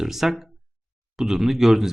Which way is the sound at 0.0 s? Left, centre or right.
Centre.